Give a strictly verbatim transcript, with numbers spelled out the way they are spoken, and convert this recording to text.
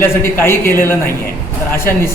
जिल्ह्यासाठी काही केलेलं नाही आहे. तर अशा निस.